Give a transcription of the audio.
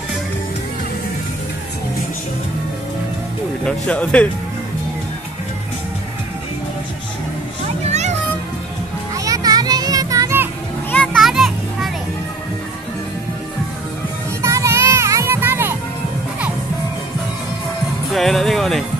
Ui, dahsyat betul. Ayah tarik, ayah tarik. Ayah tarik, tarik. Tarik, ayah tarik. Tarik. Ya, ayah nak tengok ni.